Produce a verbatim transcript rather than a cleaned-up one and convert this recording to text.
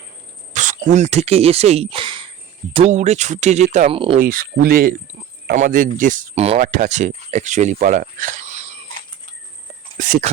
School থেকে এসেই দৌড়ে ছুটে যেতাম ওই স্কুলে, আমাদের যে মাঠ আছে অ্যাকচুয়ালি পাড়া, সেখানে।